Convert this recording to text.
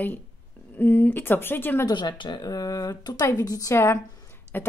I co, przejdziemy do rzeczy. Tutaj widzicie.